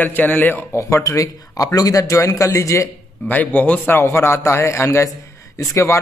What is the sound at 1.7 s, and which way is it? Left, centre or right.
A man's voice, left.